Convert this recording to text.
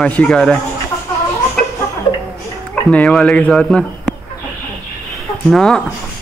बदमाशी कर रहा है नए वाले के साथ ना ना।